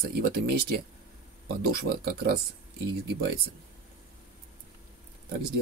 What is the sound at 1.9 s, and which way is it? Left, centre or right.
Speech, right.